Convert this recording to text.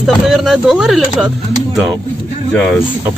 Там, наверное, доллары лежат. Да, я.